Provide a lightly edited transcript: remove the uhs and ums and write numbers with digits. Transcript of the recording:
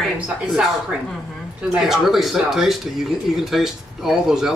And sour cream. It's really tasty. You can taste all those elements.